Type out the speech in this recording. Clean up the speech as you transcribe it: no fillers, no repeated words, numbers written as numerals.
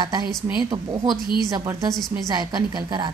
आता है इसमें, तो बहुत ही ज़बरदस्त इसमें जायका निकल कर आता।